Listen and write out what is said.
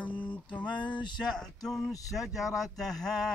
أنتم أنشأتم شجرتها.